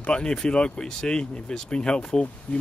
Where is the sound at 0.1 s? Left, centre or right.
Centre.